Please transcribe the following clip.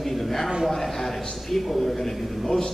Be the marijuana addicts, the people that are going to be the most